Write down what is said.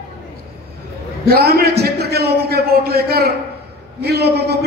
ग्रामीण क्षेत्र के लोगों के वोट लेकर इन लोगों को।